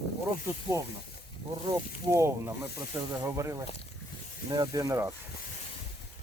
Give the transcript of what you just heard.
Хвороб тут повно. Хвороб повно. Ми про це вже говорили не один раз.